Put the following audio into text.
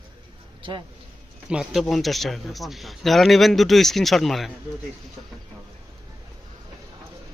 বুঝছেন? মাত্র 50 টাকা গজ। 50। যারা নেবেন দুটো স্ক্রিনশট মারেন। হ্যাঁ, দ্রুত স্ক্রিনশট রাখতে হবে।